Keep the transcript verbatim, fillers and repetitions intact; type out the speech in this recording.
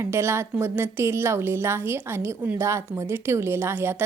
भांड्याला आतमधनं तेल लावलेलं आहे आणि उंडा आतमध्ये ठेवलेला आहे. आता.